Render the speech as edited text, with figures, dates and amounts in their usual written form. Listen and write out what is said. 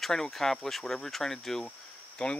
Trying to accomplish, whatever you're trying to do, the only